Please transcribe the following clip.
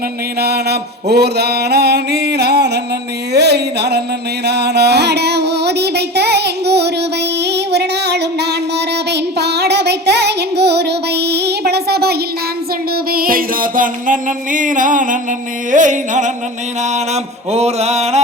நானாம் ஓர் தானே நானே நானே நானாம். ஆட ஓதி வைத்த என் குருவை ஒரு நாளும் நான் மறவேன். பாட வைத்த என் குருவை பல சபையில் நான் சொல்லுவேன். செய்தா தன்னே நானே நானே நானாம் ஓர் தானா.